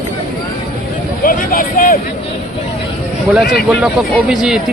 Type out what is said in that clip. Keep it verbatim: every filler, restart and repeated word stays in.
গোল আছে গোলরক্ষক অভিজিৎ।